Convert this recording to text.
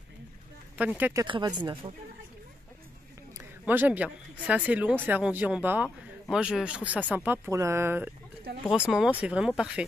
24,99. Hein. Moi j'aime bien. C'est assez long, c'est arrondi en bas. Moi je trouve ça sympa pour en ce moment, c'est vraiment parfait.